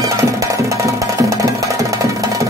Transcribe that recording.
(no speech)